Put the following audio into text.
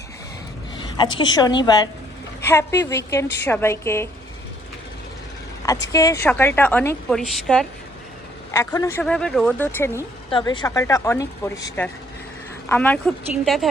আজকে শনিবার, happy weekend সবাইকে। আজকে সকালটা অনেক পরিষ্কার, এখনও সেভাবে রোদ ওঠেনি, তবে সকালটা অনেক পরিষ্কার। আমার খুব চিন্তা।